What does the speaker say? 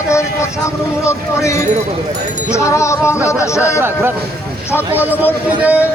কাছে আমরা অনুরোধ করি, সারা বাংলাদেশের সকল মসজিদে।